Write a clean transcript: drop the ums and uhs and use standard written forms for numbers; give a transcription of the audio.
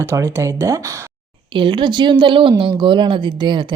ತೊಳಿತಾ ಇದ್ದೆ. ಎಲ್ಲರ ಜೀವನದಲ್ಲೂ ಒಂದೊಂದು ಗೋಲ್ ಅನ್ನೋದು ಇದ್ದೇ ಇರುತ್ತೆ.